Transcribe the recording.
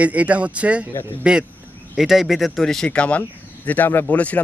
এটা হচ্ছে বেত, এটাই বেতের তৈরি সেই কামান, যেটা আমরা বলেছিলাম।